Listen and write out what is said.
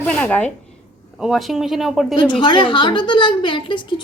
না গায়ে, ওয়াশিং মেশিনের ওপর দিলে বৃষ্টি আসবে না। ঝড়ে হাওয়াটা তো লাগবে অ্যাটলিস্ট কিছু।